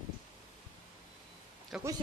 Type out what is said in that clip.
Какой.